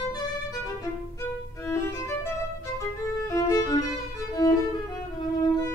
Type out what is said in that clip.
(no speech)